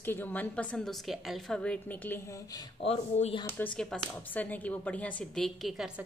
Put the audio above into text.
जो मनपसंद उसके अल्फ़ाबेट निकले हैं और वो यहाँ पे उसके पास ऑप्शन है कि वो बढ़िया से देख के कर सकता।